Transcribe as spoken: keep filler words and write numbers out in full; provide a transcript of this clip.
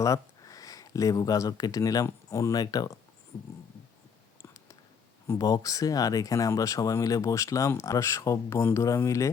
লেবু গাজর কেটে নিলাম অন্য একটা বক্সে। আর এখানে আমরা সবাই মিলে বসলাম, আর সব বন্ধুরা মিলে।